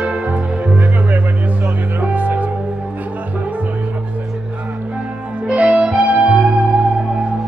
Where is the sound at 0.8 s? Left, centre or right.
Right.